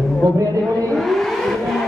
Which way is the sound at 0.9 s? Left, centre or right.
Centre.